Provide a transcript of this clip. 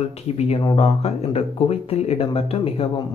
டிவியினூடாக இன்று குவைத்தில் இடம்பெற்ற மிகவும்.